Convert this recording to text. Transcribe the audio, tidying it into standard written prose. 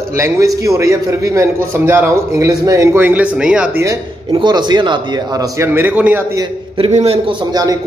Language की हो रही है, फिर भी मैं इनको समझा रहा हूँ इंग्लिश में। इनको इंग्लिश नहीं आती है, इनको रशियन आती है और रशियन मेरे को नहीं आती है, फिर भी मैं इनको समझाने की।